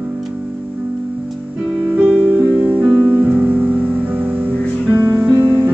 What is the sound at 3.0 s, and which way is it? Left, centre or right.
Music, right.